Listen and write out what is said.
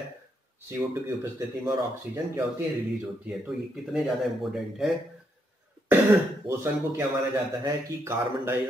CO2 की उपस्थिति में, और ऑक्सीजन क्या होती है, रिलीज होती है। तो ये कितने ज्यादा इंपॉर्टेंट है। ओशन को क्या माना जाता है कि कार्बन।